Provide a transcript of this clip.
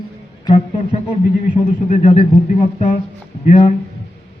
প্রাক্তন সকল বিজিবি সদস্যদের যাদের বুদ্ধিমত্তা, জ্ঞান।